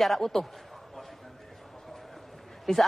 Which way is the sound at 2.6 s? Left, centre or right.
Centre.